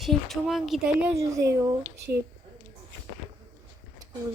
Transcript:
10초만 기다려주세요. 10.